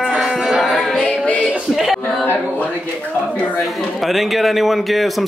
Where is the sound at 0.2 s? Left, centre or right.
Centre.